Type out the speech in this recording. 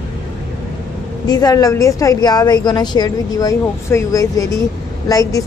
These are loveliest ideas I gonna share with you. I hope so you guys really like this.